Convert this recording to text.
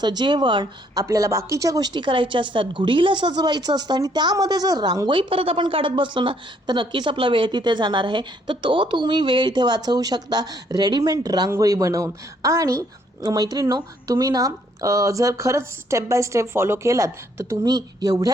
जेवण, आपल्याला बाकीच्या गोष्टी करायच्या असतात, गुढीला सजवायचं असतं आणि त्यामध्ये जर रांगोळी परत आपण काढत बसलो ना, तर नक्कीच आपला वेळ तिथे जाणार आहे. तर तो तुम्ही वेळ इथे वाचवू शकता रेडीमेड रांगोळी बनवून. आणि मैत्रिणींनो, तुम्ही ना जर खरंच step by step follow केलात तर तुम्ही एवढ्या